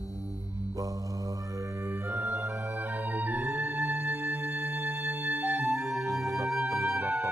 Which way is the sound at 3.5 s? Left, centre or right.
Right.